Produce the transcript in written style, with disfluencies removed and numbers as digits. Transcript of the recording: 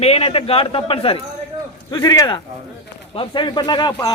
Main అయితే గాడు తప్పనిసరి. చూసిరు కదా వ్యవసాయం ఇప్పటిలాగా.